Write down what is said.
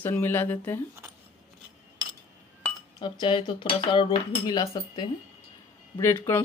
मिला देते हैं। अब चाहे तो थोड़ा सा अरारोट भी मिला सकते हैं। Bread crumb.